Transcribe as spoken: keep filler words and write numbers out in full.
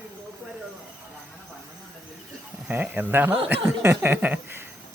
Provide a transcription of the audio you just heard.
ഏ, എന്താണ്?